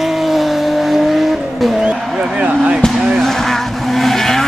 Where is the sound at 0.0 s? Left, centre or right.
Centre.